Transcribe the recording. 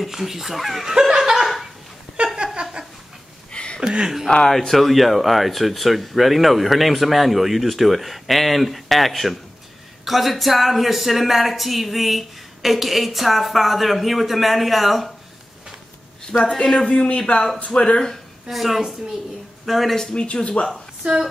Introduce yourself. All right, so yo, all right, so ready? No, her name's Emmanuel. You just do it. And action. Cousin Todd, I'm here, Cinematic TV, aka Todd Father. I'm here with Emmanuel. She's about to interview me about Twitter. Very nice to meet you. Very nice to meet you as well. So,